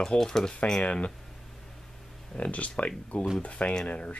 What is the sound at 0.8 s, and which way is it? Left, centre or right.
Speech, left.